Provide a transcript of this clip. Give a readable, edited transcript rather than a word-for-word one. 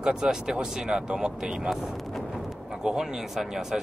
活はしてほしいなと思っています。ご本人さんには最